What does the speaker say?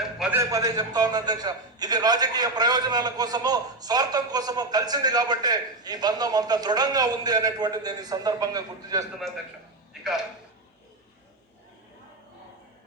పదే పదే చెప్తా ఉన్నా అధ్యక్ష, ఇది రాజకీయ ప్రయోజనాల కోసమో స్వార్థం కోసమో కలిసింది కాబట్టి ఈ బంధం అంత దృఢంగా ఉంది అనేటువంటి నేను ఈ సందర్భంగా గుర్తు చేస్తున్నా అధ్యక్ష. ఇక.